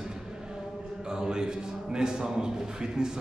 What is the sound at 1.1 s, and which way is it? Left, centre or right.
A man's voice, centre.